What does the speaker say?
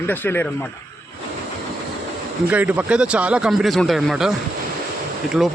Industrial area అనమాట. ఇంకా ఇటు పక్క అయితే చాలా కంపెనీస్ ఉంటాయి అన్నమాట. ఇటు లోపల.